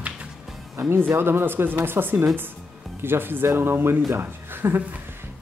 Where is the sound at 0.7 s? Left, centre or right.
Right.